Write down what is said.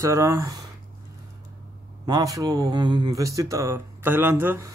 Seara, mă aflu în vestita Thailanda.